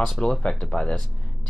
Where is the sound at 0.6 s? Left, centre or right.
Centre.